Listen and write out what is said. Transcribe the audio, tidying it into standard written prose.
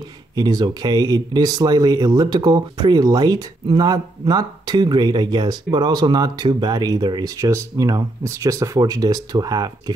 It is okay. It is slightly elliptical, pretty light, not too great, I guess, but also not too bad either. It's just, you know, it's just a forge disc to have. If